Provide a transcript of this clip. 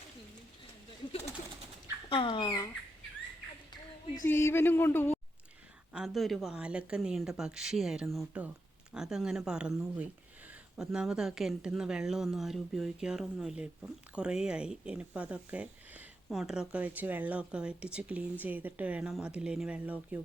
ആ ജീവനും കൊണ്ട്. അതൊരു വാലൊക്കെ നീണ്ട പക്ഷിയായിരുന്നു കേട്ടോ. അതങ്ങനെ പറന്നുപോയി. ഒന്നാമത് ആ കിണറ്റിൽ നിന്ന് വെള്ളമൊന്നും ആരും ഉപയോഗിക്കാറൊന്നുമില്ല ഇപ്പം, കുറേയായി. ഇനിയിപ്പോൾ അതൊക്കെ മോട്ടറൊക്കെ വെച്ച് വെള്ളമൊക്കെ വറ്റിച്ച് ക്ലീൻ ചെയ്തിട്ട് വേണം അതിലിനി വെള്ളമൊക്കെ.